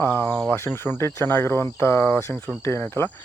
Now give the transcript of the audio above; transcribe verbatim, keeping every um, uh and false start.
Washing ಶುಂಠಿ, ಚೆನ್ನಾಗಿರುವಂಥ washing ಶುಂಠಿ ಏನೈತಲ್ಲ.